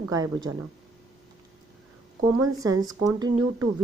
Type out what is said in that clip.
गायब हो जाना। Common sense continue to.